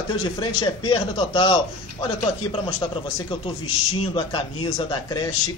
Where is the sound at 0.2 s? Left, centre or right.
Centre.